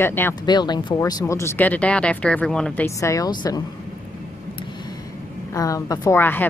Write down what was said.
Gutting out the building for us, and we'll just gut it out after every one of these sales. And before I have